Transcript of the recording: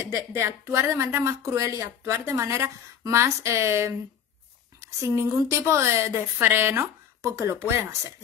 De actuar de manera más cruel y actuar de manera más sin ningún tipo de freno, porque lo pueden hacer.